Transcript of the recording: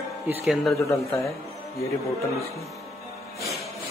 इसके अंदर जो डलता है, ये रही बोतल इसकी।